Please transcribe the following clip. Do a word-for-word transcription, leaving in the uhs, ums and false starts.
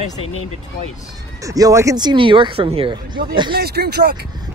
They named it twice. Yo, I can see New York from here. Yo, they have an ice cream truck.